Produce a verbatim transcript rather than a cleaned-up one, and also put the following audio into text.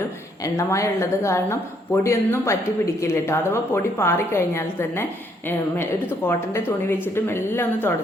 എണ്ണമയം ഉള്ളത് കാരണം പൊടിയൊന്നും പറ്റി പിടിക്കില്ല കേട്ടോ. അഥവാ പൊടി പാറിക്കഴിഞ്ഞാൽ തന്നെ ഒരു കോട്ടന്റെ തുണി വെച്ചിട്ട് മെല്ലെ ഒന്ന് തുട.